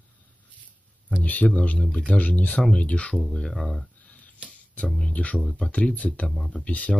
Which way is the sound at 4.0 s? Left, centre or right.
Left.